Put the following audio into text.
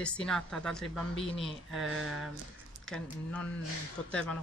Destinata ad altri bambini che non potevano.